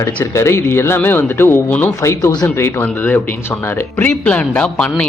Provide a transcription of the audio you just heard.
அடிச்சிருக்காரு. இது எல்லாமே வந்துட்டு ஒவ்வொன்றும் 5000 ரேட் வந்தது அப்படின்னு சொன்னாரு. ப்ரீ பிளான்டா பண்ண.